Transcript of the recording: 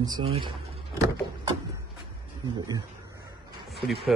Inside, you've got your fully